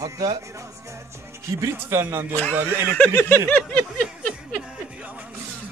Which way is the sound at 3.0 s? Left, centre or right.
Left.